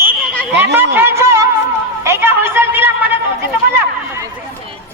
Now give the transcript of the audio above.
এত খেলছো, এইটা হুইসেল দিলাম মানে যেতে বললাম।